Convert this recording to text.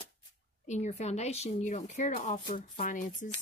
in your foundation, you don't care to offer finances.